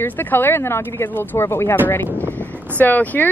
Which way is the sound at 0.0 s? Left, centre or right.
Left.